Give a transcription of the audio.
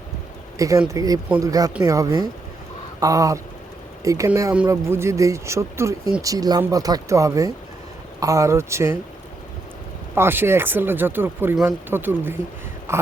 এখান থেকে এই পর্যন্ত গাঁথনি হবে। আর এখানে আমরা বুঝিয়ে দিই 70 ইঞ্চি লম্বা থাকতে হবে। আর হচ্ছে পাশে অ্যাক্সেলটা যতটুকু পরিমাণ ততটুকু দিই।